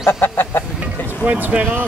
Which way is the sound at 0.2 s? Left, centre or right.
Left.